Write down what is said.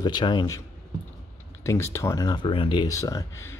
A change. Things tightening up around here, so.